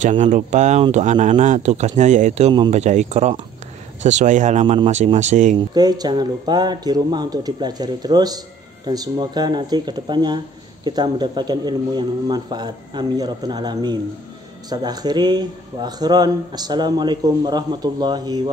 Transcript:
Jangan lupa untuk anak-anak tugasnya yaitu membaca Iqra sesuai halaman masing-masing. Oke, jangan lupa di rumah untuk dipelajari terus, dan semoga nanti kedepannya kita mendapatkan ilmu yang bermanfaat. Amin ya rabbal alamin. Ustaz akhiri wa akhiran, assalamualaikum warahmatullahi wabarakatuh.